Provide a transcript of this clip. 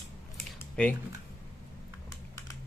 Okay.